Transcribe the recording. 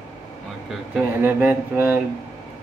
Okay. So 11, 12.